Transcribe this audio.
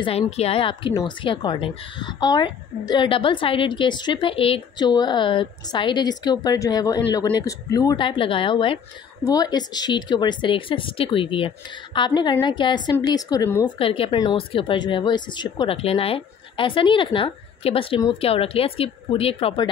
Design किया है आपकी नोज़ के अकॉर्डिंग। और डबल साइडेड ये स्ट्रिप है, एक जो साइड है जिसके ऊपर जो है वो इन लोगों ने कुछ ग्लू टाइप लगाया हुआ है, वो इस शीट के ऊपर इस तरीके से स्टिक हुई हुई है। आपने करना क्या है, सिंपली इसको रिमूव करके अपने नोज़ के ऊपर जो है वो इस स्ट्रिप को रख लेना है। ऐसा नहीं रखना कि बस रिमूव किया और रख लिया, इसकी पूरी एक प्रॉपर।